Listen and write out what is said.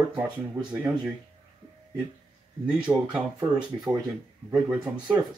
Work function, which is the energy it needs to overcome first before it can break away from the surface.